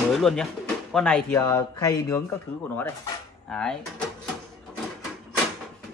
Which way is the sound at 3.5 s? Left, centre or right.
Centre.